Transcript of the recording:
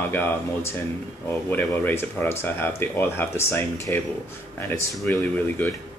Naga, Molten, or whatever Razer products I have, they all have the same cable, and it's really, really good.